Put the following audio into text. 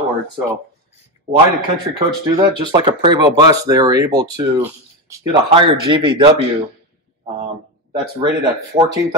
Outward. So why did Country Coach do that? Just like a Prevost bus, they were able to get a higher GVW that's rated at 14,000.